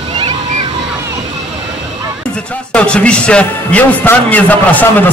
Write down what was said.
W międzyczasie oczywiście nieustannie zapraszamy do